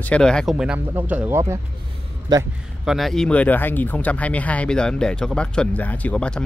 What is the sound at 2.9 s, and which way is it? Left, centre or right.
Speech, centre.